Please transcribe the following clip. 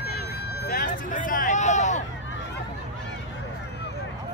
Fast to the side.